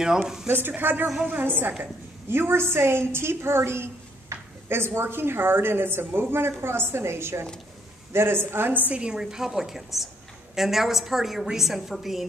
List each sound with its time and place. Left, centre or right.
0.0 s a woman's voice: centre
0.5 s a woman's voice: right
8.9 s a woman's voice: centre